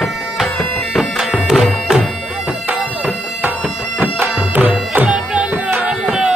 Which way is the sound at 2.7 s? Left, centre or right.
Right.